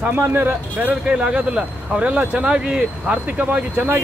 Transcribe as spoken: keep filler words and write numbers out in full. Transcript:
ಸಾಮಾನ್ಯರ ಬೇರೆಯವ್ರ ಕೈಲಿ ಆಗೋದಿಲ್ಲ. ಅವರೆಲ್ಲ ಚೆನ್ನಾಗಿ ಆರ್ಥಿಕವಾಗಿ ಚೆನ್ನಾಗಿ.